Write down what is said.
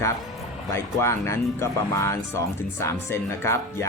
ครับ ใบกว้างนั้นก็ประมาณ 2-3 เซนนะครับ